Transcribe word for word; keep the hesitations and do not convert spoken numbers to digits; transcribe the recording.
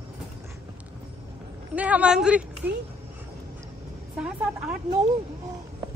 नेहा मांजरी. सहा, सात, आठ, नऊ.